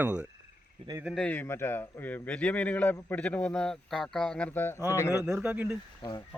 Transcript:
പിന്നെ ഇതിന്റെ ഈ മറ്റേ വലിയ മീനുകളെ പിടിച്ചിട്ട് പോകുന്ന കാക്ക അങ്ങനത്തെ നീർക്കാക്കിണ്ട്.